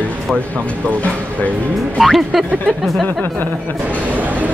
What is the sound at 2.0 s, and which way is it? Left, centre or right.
Speech, centre.